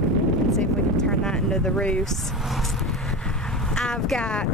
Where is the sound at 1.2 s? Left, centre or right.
Centre.